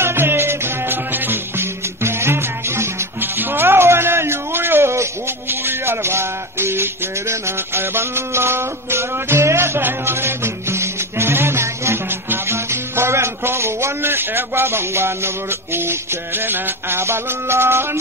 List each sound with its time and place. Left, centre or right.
0.0 s music: right
3.2 s music: right
9.8 s music: right